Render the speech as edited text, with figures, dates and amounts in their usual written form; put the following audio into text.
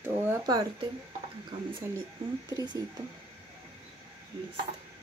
Toda parte. Acá me salí un tricito. Listo.